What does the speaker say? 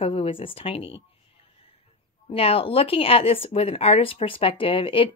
Kovu is this tiny. Now, looking at this with an artist's perspective, it